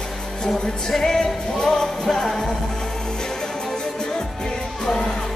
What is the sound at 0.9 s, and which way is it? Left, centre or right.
Music, centre.